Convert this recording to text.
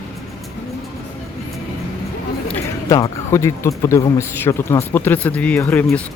Так, ходіть тут, подивимось, що тут у нас по 32 гривні.